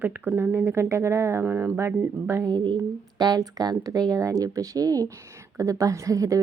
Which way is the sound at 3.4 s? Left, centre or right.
Right.